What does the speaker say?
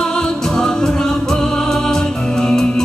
Пропали.